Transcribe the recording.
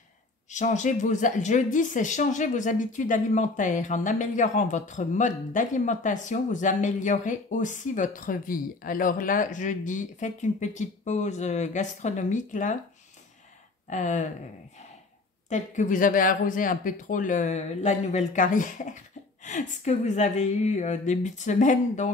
Jeudi, c'est changer vos habitudes alimentaires. En améliorant votre mode d'alimentation, vous améliorez aussi votre vie. Alors là, jeudi, faites une petite pause gastronomique là. Peut-être que vous avez arrosé un peu trop la nouvelle carrière, ce que vous avez eu début de semaine. Donc,